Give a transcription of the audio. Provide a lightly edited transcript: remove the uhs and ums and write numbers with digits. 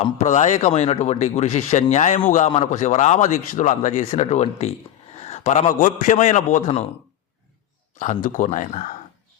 సాంప్రదాయకమైనటువంటి గురు శిష్య న్యాయముగా మనకు శివరామ దీక్షితులు అందజేసినటువంటి పరమ గోప్యమైన బోధను అందుకో నాయన.